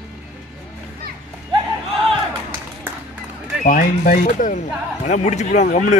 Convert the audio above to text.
Point by முடிச்சு போடுவாங்க கம்முனு.